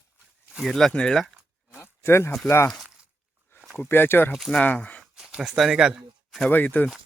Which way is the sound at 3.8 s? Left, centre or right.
Left.